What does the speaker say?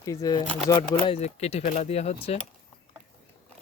কি যে জটগুলা এই যে কেটে ফেলা দেওয়া হচ্ছে।